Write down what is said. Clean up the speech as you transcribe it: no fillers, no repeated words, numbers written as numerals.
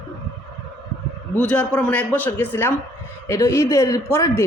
বুঝার পর মানে এক বছর গেছিলাম, এটা ঈদের পরের দিন।